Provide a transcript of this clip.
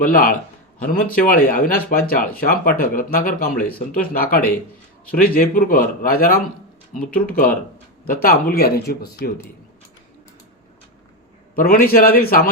बल्लाळ, हनुमंत शेवाळे, अविनाश पांचाळ, श्याम पाठक, रत्नाकर कांबळे, संतोष नाकाडे, सुरेश जयपूरकर, राजाराम मुत्रुटकर, दत्ता आंबुलगे यांची उपस्थिती होती. परभणी शहरातील सामाजिक.